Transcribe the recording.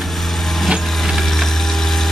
(no speech)